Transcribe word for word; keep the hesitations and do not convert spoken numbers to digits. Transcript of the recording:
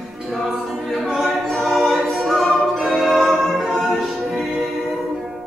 Lass mir mein Leid und Berge stehen.